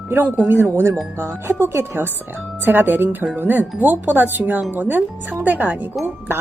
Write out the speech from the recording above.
이런 고민을 오늘 뭔가 해보게 되었어요. 제가 내린 결론은 무엇보다 중요한 거는 상대가 아니고.